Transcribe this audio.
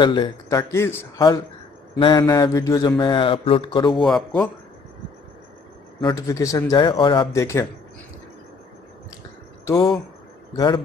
कर ले, ताकि हर नया नया वीडियो जो मैं अपलोड करूँ वो आपको नोटिफिकेशन जाए और आप देखें। तो घर।